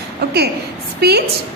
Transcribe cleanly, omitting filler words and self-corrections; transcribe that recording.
Okay, speech.